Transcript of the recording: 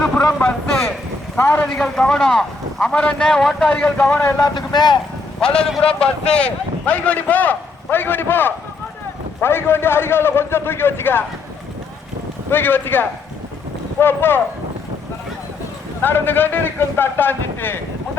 புறம் பஸ். சாரதிகள் கவனம், அமரண்ணே ஓட்டாளிகள் கவனம் எல்லாத்துக்குமே. வலதுபுறம் பஸ். பைக் வண்டி போ, பைக் வண்டி போ. பைக் வண்டி அரிகால கொஞ்சம் தூக்கி வச்சுக்க, தூக்கி வச்சுக்க. போ போ. நடந்து கொண்டிருக்கும் தட்டாஞ்சிட்டு.